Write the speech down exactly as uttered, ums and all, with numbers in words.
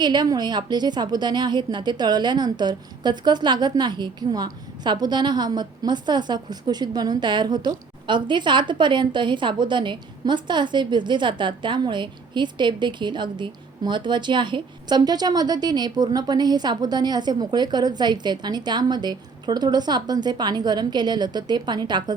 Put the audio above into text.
केल्यामुळे आपले जे साबुदाणे आहेत ना ते तळल्यानंतर कचकच लागत नाही किंवा साबुदाणा हा मस्त असा खुसखुशीत बनवून तयार होतो. अगदी सातपर्यंत हे साबुदाणे मस्त असे भिजले जातात, त्यामुळे ही स्टेप देखील अगदी महत्त्वाची आहे. चमच्याच्या मदतीने पूर्णपणे हे साबुदाणे असे मोकळे करत जायचे आहेत आणि त्यामध्ये थोडं थोडंसं आपण जे पाणी गरम केलेलं तर ते पाणी टाकत.